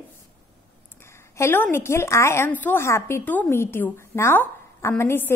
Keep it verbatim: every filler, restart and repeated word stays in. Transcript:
Hello Nikhil, I am so happy to meet you. Now Amani.